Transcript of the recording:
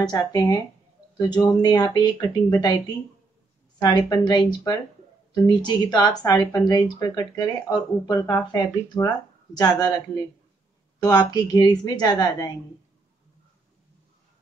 चाहते हैं तो जो हमने यहाँ पे एक कटिंग बताई थी 15.5 इंच पर, तो नीचे की तो आप 15.5 इंच पर कट करें और ऊपर का फैब्रिक थोड़ा ज़्यादा रख लें, तो आपके घेर इसमें ज़्यादा आ जाएंगे।